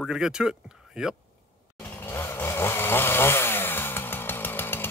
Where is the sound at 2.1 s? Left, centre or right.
Left.